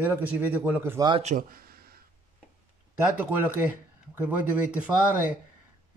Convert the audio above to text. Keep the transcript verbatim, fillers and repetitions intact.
Spero che si vede quello che faccio. Tanto quello che, che voi dovete fare.